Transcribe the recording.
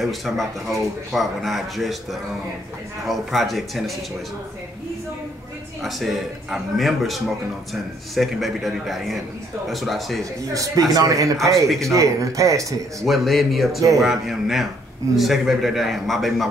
They was talking about the whole part when I addressed the whole Project Tenor situation. I said, I remember smoking on Tenor, second baby daddy Diana. That's what I said. You speaking on it in the past. Speaking on in the past tense. What led me up to where I am now. Second baby daddy Diana, my baby mama.